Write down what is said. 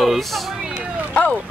Oh.